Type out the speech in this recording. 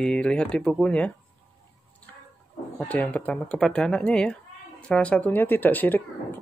Dilihat di bukunya. Ada yang pertama kepada anaknya ya. Salah satunya tidak syirik.